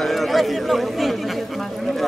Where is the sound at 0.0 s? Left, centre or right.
Centre.